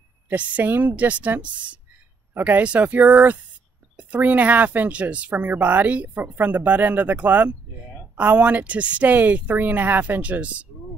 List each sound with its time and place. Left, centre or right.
0.3 s speech: right
6.2 s speech: right